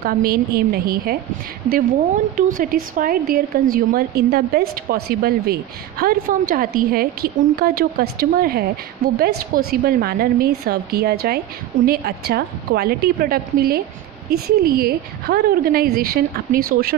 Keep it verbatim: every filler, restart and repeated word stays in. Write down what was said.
का main M नहीं है। They want to satisfy their consumer in the best possible way. Her firm चाहती है कि उनका जो कस्टमर है वो best possible manner में सर्व किया जाए, उन्हें अच्छा क्वालिटी प्रोडक्ट मिले। इसीलिए हर ऑर्गेनाइजेशन अपनी सोशल।